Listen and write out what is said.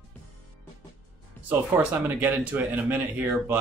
So of course I'm going to get into it in a minute here, but